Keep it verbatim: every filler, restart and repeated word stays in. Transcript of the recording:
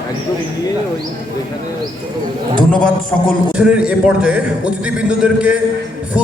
ধন্যবাদ সকল। অনুষ্ঠানের এ পর্যায়ে অতিথিবৃন্দদেরকে।